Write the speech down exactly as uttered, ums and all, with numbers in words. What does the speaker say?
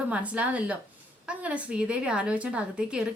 മനസ്സിലാകുന്നില്ലോ. അങ്ങനെ ശ്രീദേവി ആലോചിച്ചോണ്ട് അകത്തേക്ക് കയറി.